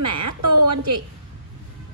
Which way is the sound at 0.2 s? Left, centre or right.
Right.